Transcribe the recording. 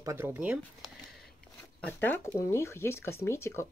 Подробнее. А так у них есть косметика.